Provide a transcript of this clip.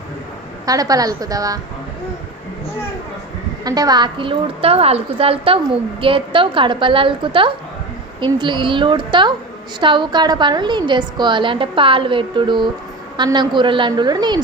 కడపలు అలుకుతావా? అంటే వాకిలు ఊడతావు, అలుకు చల్లుతావు, ముగ్గేస్తావు, కడపలు అలుకుతావు, ఇంట్లో ఇల్లు ఊడతావు, స్టవ్ కాడ పనులు నేను చేసుకోవాలి. అంటే పాలు పెట్టుడు, అన్నం కూరలు వండుడు నేను.